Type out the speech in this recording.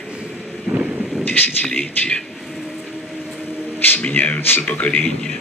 Десятилетия. Сменяются поколения.